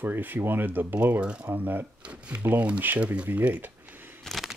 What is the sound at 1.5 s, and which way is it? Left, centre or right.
Speech, right.